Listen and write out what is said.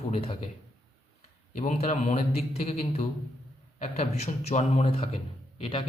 পড়ে থাকে এবং তারা মনের দিক থেকে কিন্তু একটা ভীষণ চনমনে থাকেন। এটা।